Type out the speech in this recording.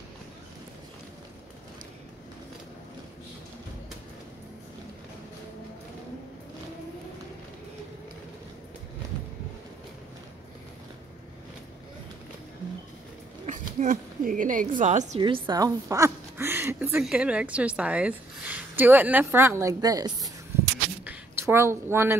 You're gonna exhaust yourself. It's a good exercise. Do it in the front like this. Twirl one in.